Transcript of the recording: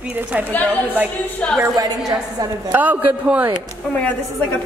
Be the type of girl who'd like wear wedding dresses at events. Oh, good point. Oh my god, this is like a